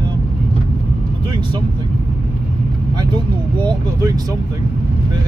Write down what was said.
They're doing something. I don't know what, but they're doing something. But